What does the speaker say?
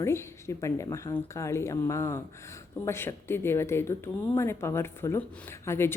ನೋಡಿ, ಶ್ರೀ ಬಂಡೆ ಮಹಾಂಕಾಳಿ ಅಮ್ಮ ತುಂಬ ಶಕ್ತಿ ದೇವತೆ ಇದು, ತುಂಬಾ ಪವರ್ಫುಲ್ಲು. ಹಾಗೆ.